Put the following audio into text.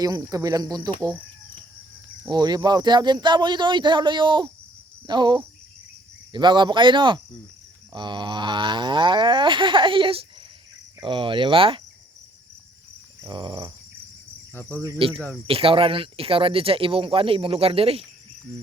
Yung kabilang bundok, oh. Oh, di ba? Tanaw din tamo dito, tanaw layo. No. Di ba gwapo kayo, no? Hmm. Ah, yes. Oh, di ba? Oh. Kapag Ikaw ra din sa imong kuan, imong lugar diri.